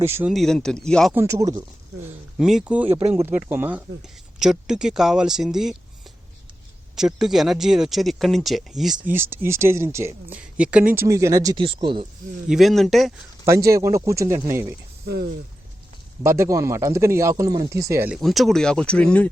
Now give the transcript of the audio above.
Issue ఉంది, ఇదంత ఉంది. ఈ ఆకు ఉంచకూడదు. మీకు ఎప్పుడైనా గుర్తుపెట్టుకోమా, చెట్టుకి కావాల్సింది, చెట్టుకి ఎనర్జీ వచ్చేది ఇక్కడి నుంచే, ఈ స్టేజ్ నుంచే. ఇక్కడి నుంచి మీకు ఎనర్జీ తీసుకోదు. ఇవేంటంటే పని చేయకుండా కూర్చుని తింటున్నాయి ఇవి, బద్ధకం అనమాట. అందుకని ఈ ఆకులను మనం తీసేయాలి, ఉంచకూడదు ఈ ఆకులు. చూడు ఎన్ని.